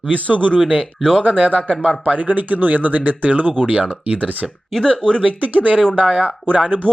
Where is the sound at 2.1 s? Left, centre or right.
Right.